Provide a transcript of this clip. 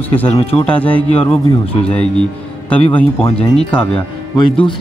उसके सर में चोट आ जाएगी और वो बेहोश हो जाएगी। तभी वहीं पहुंच जाएंगी काव्या। वही दूसरी।